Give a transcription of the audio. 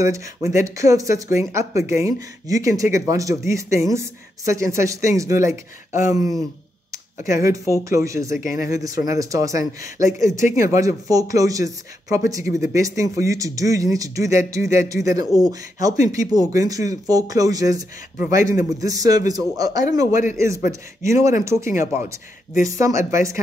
That when that curve starts going up again, you can take advantage of these things, such and such things, you know, like, okay, I heard foreclosures again. I heard this from another star sign. Like taking advantage of foreclosures, property can be the best thing for you to do. You need to do that, do that, do that, or helping people who are going through foreclosures, providing them with this service, or I don't know what it is, but you know what I'm talking about. There's some advice.